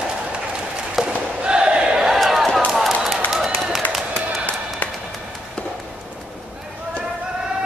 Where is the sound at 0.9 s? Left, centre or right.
Centre.